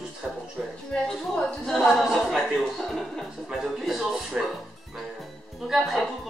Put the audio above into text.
Tous très ponctuels. Tu me l'as toujours 2 heures avant. Sauf Mathéo. Sauf Mathéo qui est pas ponctuel. Mais, Donc après.